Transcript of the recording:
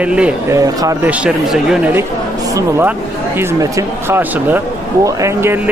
Engelli kardeşlerimize yönelik sunulan hizmetin karşılığı. Bu engelli